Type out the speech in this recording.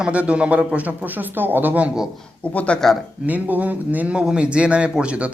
আমাদের 2 নম্বরের প্রশ্ন, প্রশস্ত অধোভঙ্গ উপত্যকার নিম্নভূমি যে নামে পরিচিত।